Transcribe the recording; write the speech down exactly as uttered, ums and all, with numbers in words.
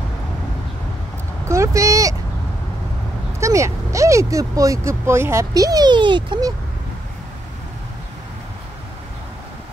Goofy, come here. Hey, good boy, good boy, happy. Come here.